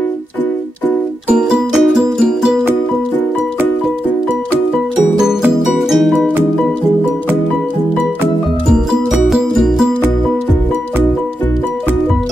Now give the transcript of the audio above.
(no speech)